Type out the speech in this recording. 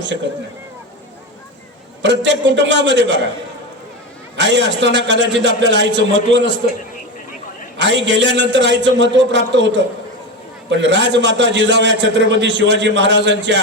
शकत नाही. प्रत्येक कुटुंबामध्ये बघा, आई असताना कदाचित आपल्याला आईचं महत्व नसतं, आई गेल्यानंतर आईचं महत्व प्राप्त होतं. पण राजमाता जिजाऊ या छत्रपती शिवाजी महाराजांच्या.